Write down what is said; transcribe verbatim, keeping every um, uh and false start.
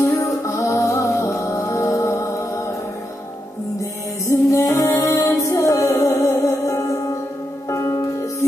You are. There's an answer. If